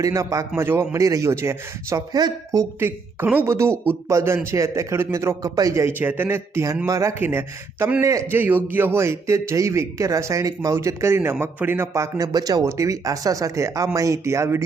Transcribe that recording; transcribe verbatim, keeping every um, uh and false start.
મગફળીના પાકમાં જોવા મળી રહ્યો છે. સફેદ ફૂગથી ઘણું બધું ઉત્પાદન છે તે ખેડૂત મિત્રો કપાઈ જાય છે. તેને ધ્યાનમાં રાખીને તમને જે યોગ્ય હોય તે જૈવિક કે રાસાયણિક માવજત કરીને મગફળીના પાકને બચાવો તેવી આશા સાથે આ માહિતી આ વિડીયો.